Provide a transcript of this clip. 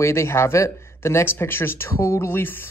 Way they have it, the next picture is totally